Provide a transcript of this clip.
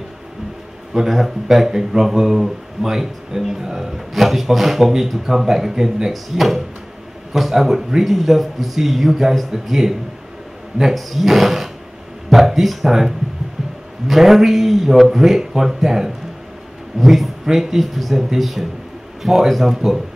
Gonna have to beg and grovel Mike and British Council for me to come back again next year, because I would really love to see you guys again next year, but this time marry your great content with creative presentation. For example,